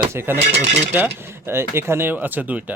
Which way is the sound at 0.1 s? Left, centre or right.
Right.